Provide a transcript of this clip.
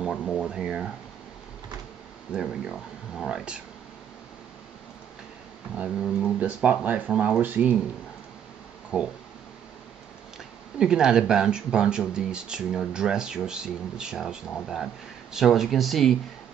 Somewhat more here. There we go. All right. I've removed the spotlight from our scene. Cool. You can add a bunch of these to, you know, dress your scene with shadows and all that. So as you can see,